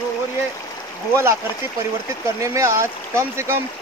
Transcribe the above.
और ये गोल आकृति परिवर्तित करने में आज कम से कम।